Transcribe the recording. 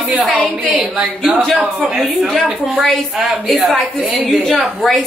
It's the same thing. Like, you jump from when you jump from race, it's like this. When you jump race.